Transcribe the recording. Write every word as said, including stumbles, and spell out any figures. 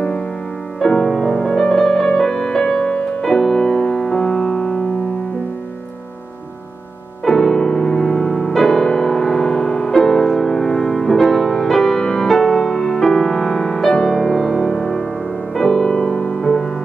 (no speech)